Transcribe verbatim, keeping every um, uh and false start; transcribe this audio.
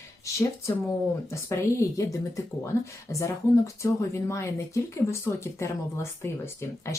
Ще в цьому спреї є диметикон. За рахунок цього він має не тільки високі термовластивості, а